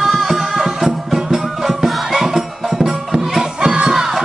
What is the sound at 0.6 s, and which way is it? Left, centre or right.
Music, centre.